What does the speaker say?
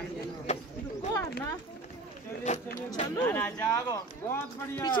रुको ना। चलो। बहुत बढ़िया।